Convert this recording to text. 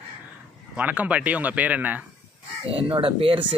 வணக்கம் பாட்டி, உங்கள் பேர் என்ன? என்னோட பேர்.